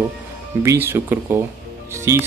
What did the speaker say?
B शुक्र को, सी।